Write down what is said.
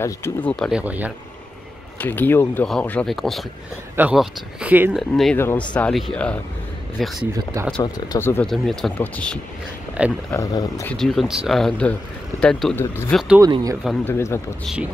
Le tout nouveau Palais Royal que Guillaume d'Orange avait construit. Er wordt geen Nederlandstalige versie vertaald, want het was over de Muet van Portici. En gedurende de vertoning van de Muet van Portici.